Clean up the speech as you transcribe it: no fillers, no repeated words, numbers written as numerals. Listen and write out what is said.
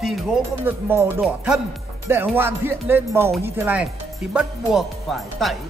Thì gỗ có một màu đỏ thâm, để hoàn thiện lên màu như thế này thì bắt buộc phải tẩy.